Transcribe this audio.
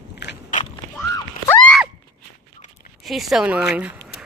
She's so annoying.